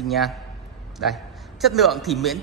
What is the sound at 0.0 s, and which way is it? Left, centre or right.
A man's voice, centre.